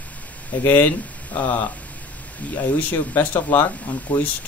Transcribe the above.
Again, I wish you best of luck on quiz.